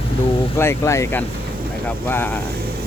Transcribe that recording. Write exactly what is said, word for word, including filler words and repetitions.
ดูใกล้ๆกันนะครับว่า